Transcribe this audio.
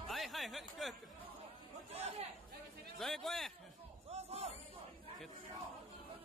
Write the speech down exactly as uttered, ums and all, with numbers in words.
はいはいはい、最高や。